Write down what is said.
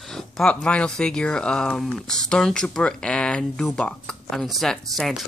Pop vinyl figure, Stormtrooper and Dewback. I mean, Sand.